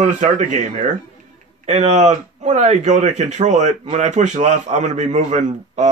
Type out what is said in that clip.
Going to start the game here. And when I go to control it, when I push left, I'm going to be moving